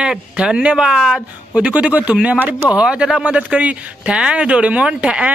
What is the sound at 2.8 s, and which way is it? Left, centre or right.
Speech, centre.